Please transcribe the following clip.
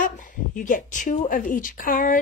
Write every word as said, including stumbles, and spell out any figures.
You get two of each card.